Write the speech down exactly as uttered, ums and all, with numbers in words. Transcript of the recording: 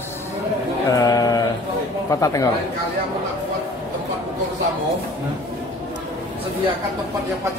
Eh, Kota Tenggarong. Kalian nak buat tempat buka bersama, sediakan tempat yang pacak.